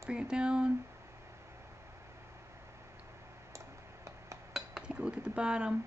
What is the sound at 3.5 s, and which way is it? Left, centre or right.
Tick-tock, right.